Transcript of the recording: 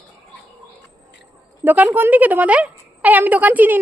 দোকান কোন দিকে তোমাদের? এই আমি দোকান চিনি।